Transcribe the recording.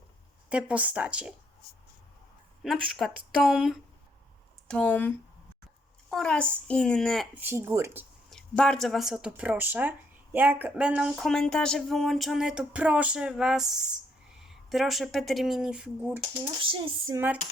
Te postacie. Na przykład Tom, Tom oraz inne figurki. Bardzo Was o to proszę. Jak będą komentarze wyłączone, to proszę Was, proszę Peter Minifigurki, no wszyscy,